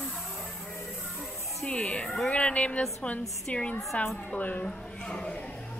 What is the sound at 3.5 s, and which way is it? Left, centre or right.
A woman's voice, left.